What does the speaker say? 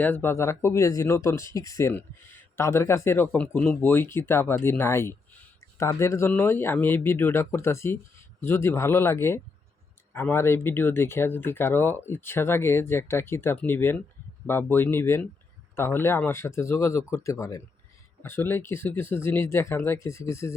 বা যারা কবিরাজি নতুন শিখছেন তাদের কাছে এরকম কোনো বই কিতাব আদি নাই, তাদের জন্যই আমি এই ভিডিওটা করতেছি। যদি ভালো লাগে আমার এই ভিডিও দেখে, যদি কারো ইচ্ছা থাকে যে একটা কিতাব নেবেন বা বই নেবেন, তাহলে আমার সাথে যোগাযোগ করতে পারেন। আসলে কিছু কিছু জিনিস দেখা যায়, কিছু কিছু।